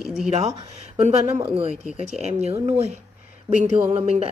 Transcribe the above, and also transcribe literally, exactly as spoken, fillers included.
Gì đó vân vân đó mọi người, thì các chị em nhớ nuôi. Bình thường là mình đã.